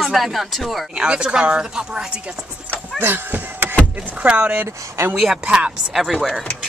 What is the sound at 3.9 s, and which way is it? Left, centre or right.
Speech, right.